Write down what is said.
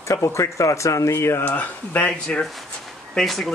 A couple of quick thoughts on the bags here. Basically,